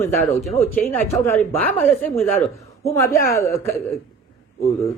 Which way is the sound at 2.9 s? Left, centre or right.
Centre.